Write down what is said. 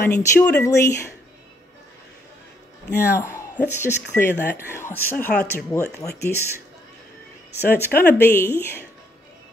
And intuitively, now let's just clear that. Oh, it's so hard to work like this. So it's going to be